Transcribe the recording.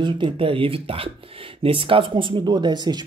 tenta evitar. Nesse caso, o consumidor deve ser